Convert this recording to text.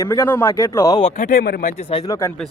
ఎమ్మిగనూరు మార్కెట్లో ఒక్కటే మరి మంచి సైజులో కనిపిస్తుంది.